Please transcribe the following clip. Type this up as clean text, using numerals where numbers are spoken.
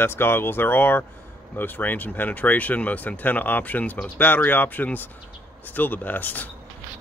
Best goggles there are, most range and penetration, most antenna options, most battery options, still the best.